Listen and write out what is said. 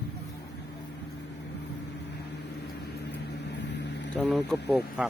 ทางนู้นก็ปลูกผัก